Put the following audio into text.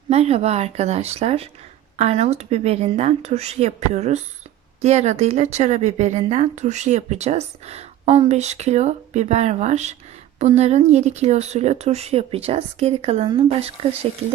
Merhaba arkadaşlar. Arnavut biberinden turşu yapıyoruz. Diğer adıyla çara biberinden turşu yapacağız. 15 kilo biber var. Bunların 7 kilosuyla turşu yapacağız. Geri kalanını başka şekilde.